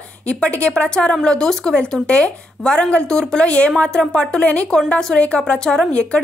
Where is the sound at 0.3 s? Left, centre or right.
Centre.